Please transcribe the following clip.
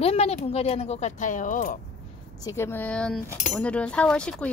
오랜만에 분갈이 하는 것 같아요. 지금은 오늘은 4월 19일.